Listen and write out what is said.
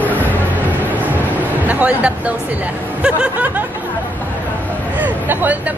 Na-hold up daw sila. Na-hold up.